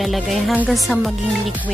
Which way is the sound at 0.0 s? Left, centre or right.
Centre.